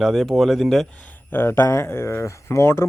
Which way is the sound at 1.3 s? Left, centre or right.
Left.